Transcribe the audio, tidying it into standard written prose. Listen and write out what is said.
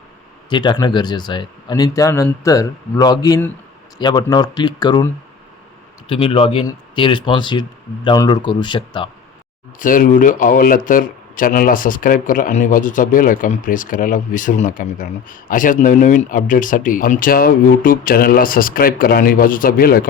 ते टाकणं गरजेचं आहे. आणि त्यानंतर लॉग इन या बटनावर क्लिक करून तुम्ही लॉग इन ते response sheet download करू शकता. जर व्हिडिओ आवडला तर चॅनलला सबस्क्राईब करा आणि बाजूचा bell icon press करायला विसरू नका. मित्रांनो, अशाच नवीन नवीन अपडेटसाठी आमच्या यूट्यूब चॅनलला सबस्क्राईब करा आणि बाजूचा बेल आयकॉन.